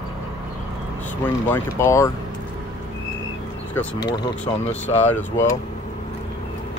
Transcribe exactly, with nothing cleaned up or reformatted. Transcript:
Swing blanket bar. It's got some more hooks on this side as well.